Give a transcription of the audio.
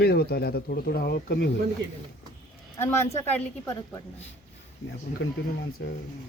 होत आले, आता थोडं थोडं हळूहळू कमी होईल. आणि माणसं काढली की परत पडणार. आणि आपण कंटिन्यू माणसं.